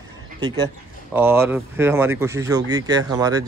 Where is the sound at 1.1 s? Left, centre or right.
Centre.